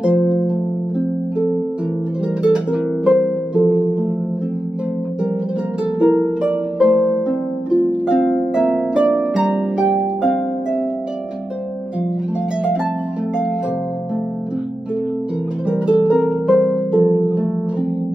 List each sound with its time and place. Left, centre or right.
0.0 s harp: right
2.4 s harp: right
6.2 s harp: right
15.7 s harp: right